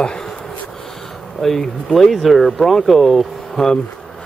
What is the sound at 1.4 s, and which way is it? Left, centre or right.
Speech, centre.